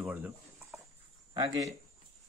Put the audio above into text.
ಹಾಗೆ.